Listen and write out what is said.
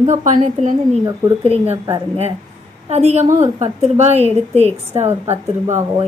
உங்கள் பணத்துலேருந்து நீங்கள் கொடுக்குறீங்க பாருங்கள். அதிகமாக ஒரு 10 ரூபாய் எடுத்து எக்ஸ்ட்ரா ஒரு 10 ரூபாவோ.